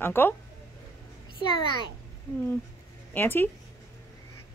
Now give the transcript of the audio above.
Uncle? Sorry. Auntie?